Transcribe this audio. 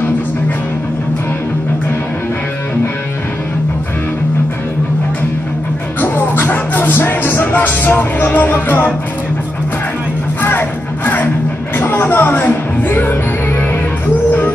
Come on, clap those hands. It's the last song for the love of God. Hey, hey, hey. Come on, darling. You need.